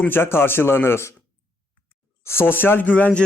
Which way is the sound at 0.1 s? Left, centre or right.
Left.